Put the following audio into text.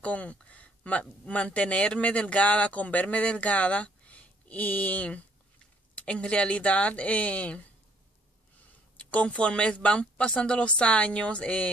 Con mantenerme delgada, con verme delgada. Y en realidad, conforme van pasando los años,